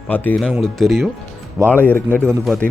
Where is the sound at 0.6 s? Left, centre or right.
Centre.